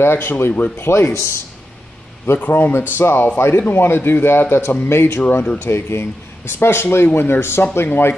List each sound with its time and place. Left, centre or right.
0.0 s speech: left
0.3 s a man's voice: left
0.7 s speech: left
2.3 s a man's voice: left